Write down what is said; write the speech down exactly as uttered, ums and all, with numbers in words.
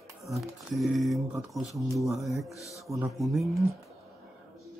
A T empat nol dua X warna kuning.